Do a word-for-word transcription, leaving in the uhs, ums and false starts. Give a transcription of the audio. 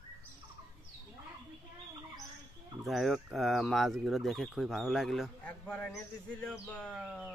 যাই হোক, মাছগুলো দেখে খুবই ভালো লাগলো। একবার এনে দিছিল।